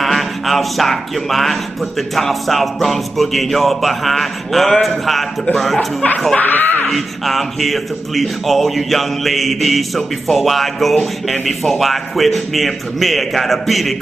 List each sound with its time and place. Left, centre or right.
0.0 s speech: centre
6.4 s speech: left
6.9 s speech: centre